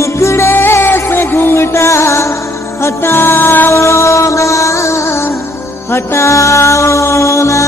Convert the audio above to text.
मुखड़े से घूंघटा हटाओ ना, हटाओ ना।